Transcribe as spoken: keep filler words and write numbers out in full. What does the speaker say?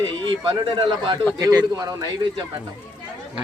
ఈ పన్నెండు నెలల పాటు దేవుడికి మనం నైవేద్యం పెట్టం.